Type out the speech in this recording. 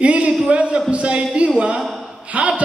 Ili tuweze kusaidiwa hata.